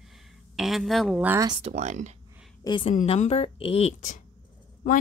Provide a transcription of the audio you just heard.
And the last one is number 8. 1,